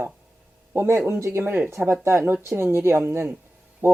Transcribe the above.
몸의 움직임을 잡았다 놓치는 일이 없는.